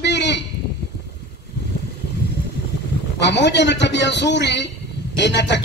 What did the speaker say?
Mbili, pamoja na tabia nzuri inatakiwa.